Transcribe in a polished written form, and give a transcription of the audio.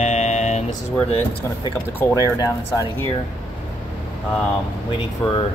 And this is where it's going to pick up the cold air down inside of here. Waiting for